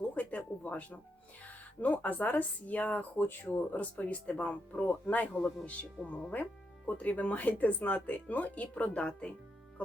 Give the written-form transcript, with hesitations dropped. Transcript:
Слухайте уважно. Ну, а зараз я хочу розповісти вам про найголовніші умови, котрі ви маєте знати, ну і про дати.